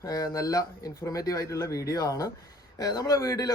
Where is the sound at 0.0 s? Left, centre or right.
Left.